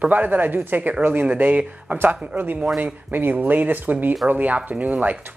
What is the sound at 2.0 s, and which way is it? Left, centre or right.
Speech, right.